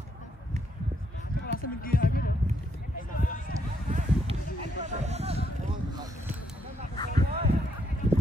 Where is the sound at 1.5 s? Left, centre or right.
Left.